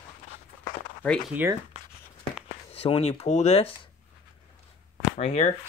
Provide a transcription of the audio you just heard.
Right here. So when you pull this, right here,